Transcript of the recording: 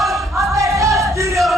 Ambedkar.